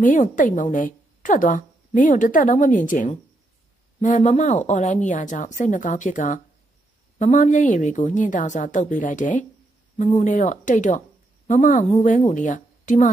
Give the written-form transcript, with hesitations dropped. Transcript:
မင်းကိုတိတ်မုန်းတယ်ထွက်သွားမင်းကိုတစ်သက်လုံးမမြင်ချင်ဘူး။မန်မမကိုអော်လိုက်မိရကြောင်းစိတ်မကောင်းဖြစ်ကမမမျက်ရည်တွေကိုညင်သာစွာတုပ်ပေးလိုက်တယ်။မငူနဲ့တော့တိတ်တော့မမငူပဲငူနေရဒီမှာ။